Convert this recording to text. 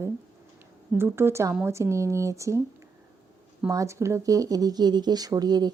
দুটো চামচ নিয়ে নিয়েছি। মাছগুলোকে এদিকে এদিকে সরিয়ে রেখে।